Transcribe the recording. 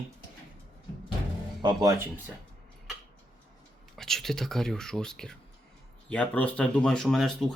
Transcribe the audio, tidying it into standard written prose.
Побачимося. А чого ти так орешь, Оскер? Я просто думаю, що мене ж слухають.